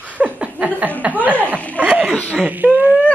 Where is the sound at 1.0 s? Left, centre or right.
Right.